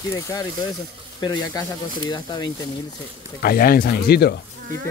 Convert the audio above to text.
Aquí de caro y todo eso. Pero ya casa construida hasta 20,000. Allá en San Isidro.